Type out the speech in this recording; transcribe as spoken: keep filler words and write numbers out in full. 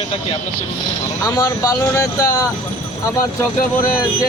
আমার ভালো নেতা আমার চোখে পড়ে যে।